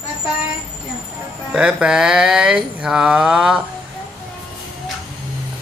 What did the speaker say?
拜拜，这样拜拜。拜拜，好。